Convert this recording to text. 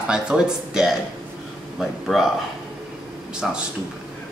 Night, so it's dead. Like, bruh, you sound stupid.